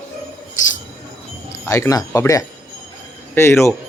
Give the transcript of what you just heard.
ऐक ना बबड्या, ए हिरो.